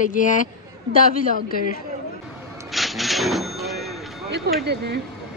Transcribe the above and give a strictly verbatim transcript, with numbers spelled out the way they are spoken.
ये हैं the vlogger. एक और दे दें।